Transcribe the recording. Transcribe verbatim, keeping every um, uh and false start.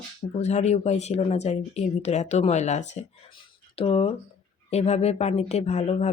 বোঝারই উপায় ছিল না যে এর ভিতরে এত ময়লা আছে। তো এভাবে পানিতে ভালোভাবে।